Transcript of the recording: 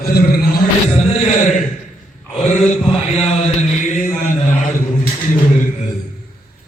நம்முடைய சந்ததியார்கள் அவர்களுக்கும் அறியாத நிலையிலே தான் இந்த நாடு கொண்டிருக்கிறது.